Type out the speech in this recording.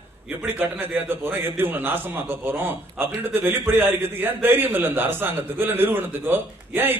எப்படி கட்டணத்தை ஏத்த போறோம், எப்படி உங்களை நாசமாக்க போறோம் அப்படின்றது வெளிப்படையா இருக்கிறதுக்கு ஏன் தைரியம் இல்லை அந்த அரசாங்கத்துக்கோ இல்ல நிறுவனத்துக்கோ? ஏன்?